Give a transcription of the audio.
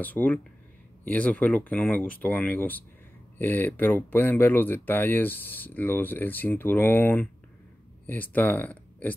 Azul. Y eso fue lo que no me gustó, amigos. Pero pueden ver los detalles, el cinturón, esta.